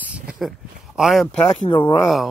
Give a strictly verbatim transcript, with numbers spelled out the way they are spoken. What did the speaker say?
I am packing around.